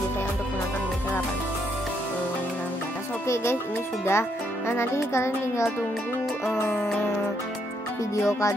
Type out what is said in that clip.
Saya untuk penonton biasa 8 ke atas. Oke guys, ini sudah. Nah, nanti kalian tinggal tunggu video kalian.